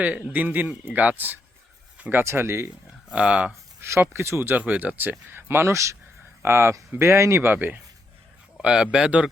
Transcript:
দিন দিন গাছ গাছালি সব কিছু উজাড় হয়ে যাচ্ছে। মানুষ বেআইনিভাবে বেদর।